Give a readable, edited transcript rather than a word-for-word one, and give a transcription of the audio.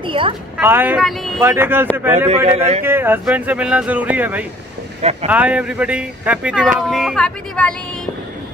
हाय, birthday girl से पहले birthday girl के हस्बैंड से मिलना जरूरी है भाई। Hi everybody, happy Diwali. Happy Diwali.